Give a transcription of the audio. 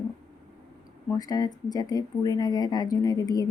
মশলা যাতে পুড়ে না যায় তার জন্য এতে দিয়ে।